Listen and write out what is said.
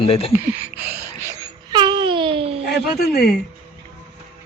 అయితే. అయిపోతుంది.